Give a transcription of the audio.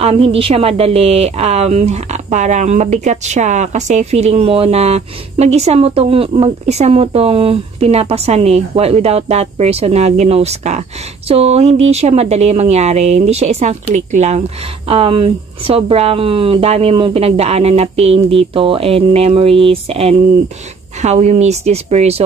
Hindi siya madali, parang mabigat siya kasi feeling mo na mag-isa mo tong pinapasan eh, without that person na ginost ka. So, hindi siya madali mangyari. Hindi siya isang click lang. Sobrang dami mong pinagdaanan na pain dito and memories and how you miss this person.